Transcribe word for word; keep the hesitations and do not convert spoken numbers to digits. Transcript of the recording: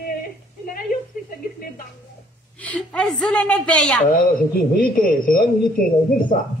Azul أنا بايا. Ah, c'est une vérité, c'est la vérité, c'est ça.